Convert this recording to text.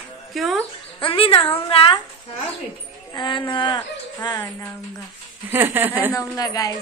क्यों? मम्मी नहाऊंगा। हाँ, नहाऊंगा, हाँ, नहाऊंगा गाइस।